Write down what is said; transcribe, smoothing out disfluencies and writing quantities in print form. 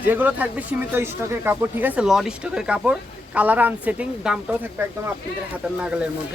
যেগুলো থাকবে সীমিত স্টকের কাপড়, ঠিক আছে, লড স্টকের কাপড়, কালার আনসেটিং, দামটাও থাকবে একদম আপনাদের হাতের নাগালের মধ্যে।